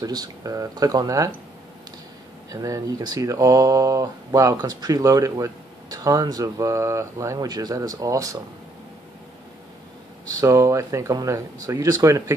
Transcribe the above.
So just click on that, and then you can see that all, wow, it comes preloaded with tons of languages. That is awesome. So I think I'm gonna, so you just go ahead and pick